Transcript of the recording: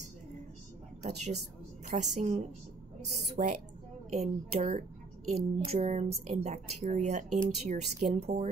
That's just pressing sweat and dirt and germs and bacteria into your skin pores.